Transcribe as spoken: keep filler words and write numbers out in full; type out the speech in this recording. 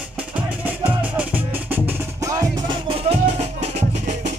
Ahí va la suerte, ahí vámonos para siempre.